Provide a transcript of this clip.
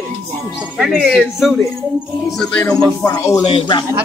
That nigga is zooted. This ain't no motherfucking old ass rapper.